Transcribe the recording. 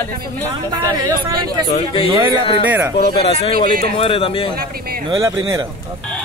No es la primera. Por operación igualito muere también. No es la primera.